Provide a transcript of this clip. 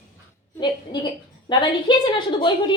দাদা লিখিয়েছে না শুধু বই ভরিয়ে?